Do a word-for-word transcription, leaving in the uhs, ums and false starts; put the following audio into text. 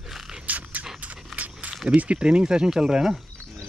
अभी इसकी training session चल रहा है ना।